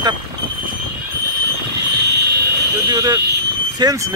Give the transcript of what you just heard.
যদি ওদের সেন্স।